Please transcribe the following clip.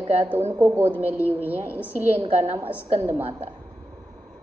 का, तो उनको गोद में ली हुई हैं, इसीलिए इनका नाम स्कंद माता।